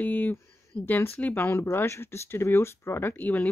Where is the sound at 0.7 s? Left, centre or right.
Left.